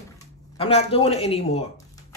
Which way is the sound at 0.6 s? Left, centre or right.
Centre.